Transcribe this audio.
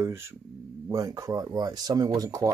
Weren't quite right. Something wasn't quite